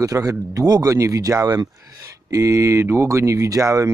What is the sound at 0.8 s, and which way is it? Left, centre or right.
Speech, right.